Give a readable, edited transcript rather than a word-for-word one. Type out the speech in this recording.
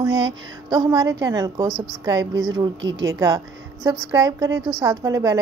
हैं तो हमारे चैनल को सब्सक्राइब भी ज़रूर कीजिएगा। सब्सक्राइब करें तो साथ वाले बेल।